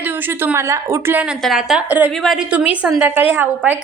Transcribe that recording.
दिवशी तुम्हाला उठल्यानंतर, आता रविवारी तुम्ही संध्याकाळी हा उपाय.